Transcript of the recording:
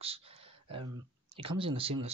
It comes in a similar